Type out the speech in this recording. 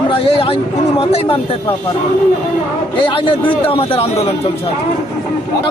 আমরা এই আইন কোনো মতেই মানতে পারবো না। এই আইনের বিরুদ্ধে আমাদের আন্দোলন চলছে আজকে।